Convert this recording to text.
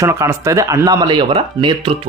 ಕಾಣಿಸ್ತಾ ಇದೆ ಅಣ್ಣಾಮಲೈಯವರ ನೇತೃತ್ವ.